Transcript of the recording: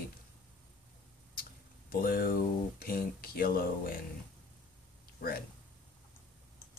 Blue, pink, yellow, and red.